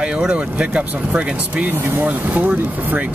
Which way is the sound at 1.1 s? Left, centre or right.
Right.